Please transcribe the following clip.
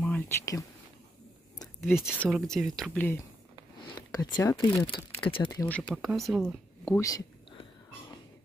Мальчики. 249 рублей. Котята. Я тут котят я уже показывала. Гуси.